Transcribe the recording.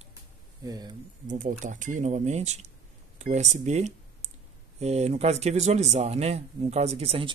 Vou voltar aqui novamente, que o USB, no caso aqui é visualizar, né? No caso aqui, se a gente